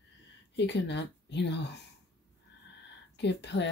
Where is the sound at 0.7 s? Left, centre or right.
Left.